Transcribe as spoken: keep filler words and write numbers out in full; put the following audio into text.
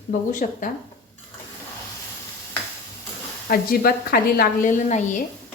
बघू शकता, अजिबात खाली लागलेलं नाही आहे.